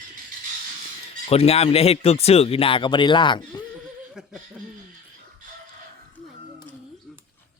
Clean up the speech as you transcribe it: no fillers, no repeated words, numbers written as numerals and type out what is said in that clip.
คนงามได้เฮ็ดกึกซึกอยู่หน้าก็บ่ได้ล้าง